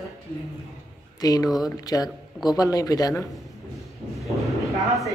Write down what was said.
3 और 4। गोपाल नहीं पिता ना? कहाँ से?